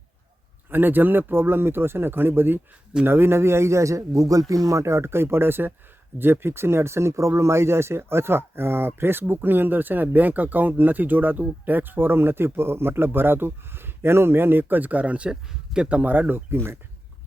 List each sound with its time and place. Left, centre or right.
0.7 s a man's voice: right
4.7 s a man's voice: right
15.3 s speech: centre
16.0 s speech: right